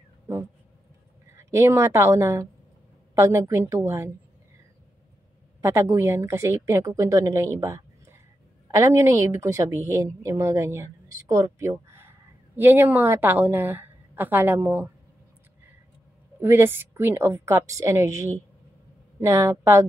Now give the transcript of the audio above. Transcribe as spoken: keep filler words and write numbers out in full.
No? Yan yung mga tao na pag nagkwentuhan, pataguyan kasi pinagkukwentuhan nila yung iba. Alam niyo na yung ibig kong sabihin, yung mga ganyan. Scorpio. Yan yung mga tao na akala mo with a Queen of Cups energy na pag